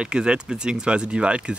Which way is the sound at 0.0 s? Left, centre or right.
Right.